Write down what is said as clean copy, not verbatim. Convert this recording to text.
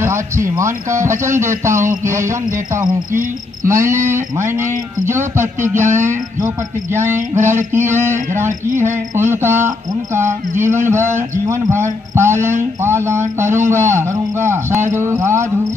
साक्षी मानकर वचन देता हूँ कि मैंने जो प्रतिज्ञाएं ग्रहण की है उनका जीवन भर पालन करूंगा। साधु साधु।